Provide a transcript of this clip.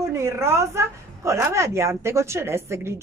Con il rosa, con la variante col celeste grigio.